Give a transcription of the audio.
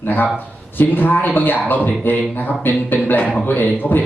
นะครับ สินค้าในบางอย่างเราผลิตเองนะครับ เป็นแบรนด์ของตัวเองก็ผลิต